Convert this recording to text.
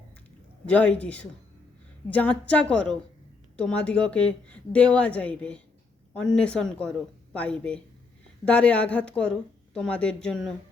জয় যিশু। যাচা করো, তোমাদিগকে দেওয়া যাইবে, অন্বেষণ করো, পাইবে, দ্বারে আঘাত করো, তোমাদের জন্য।